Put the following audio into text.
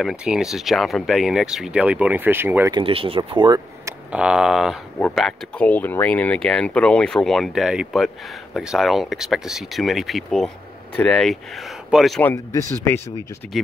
17. This is John from Bay Nicks for your daily boating, fishing, weather conditions report. We're back to cold and raining again, but only for one day. But like I said, I don't expect to see too many people today. But it's one, this is basically just to give